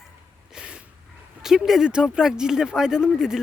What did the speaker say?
Kim dedi toprak cilde faydalı mı dediler?